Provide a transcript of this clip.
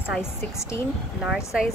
Size 16, large size.